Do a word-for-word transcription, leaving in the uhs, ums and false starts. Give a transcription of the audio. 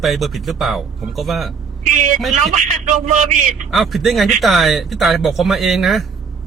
ไปเบอร์ผิดหรือเปล่า ผมก็ว่า ผิด ไม่ผิด แล้วมาลงเบอร์ผิด อ้าวผิดได้ไงพี่ตายพี่ตายบอกเขามาเองนะ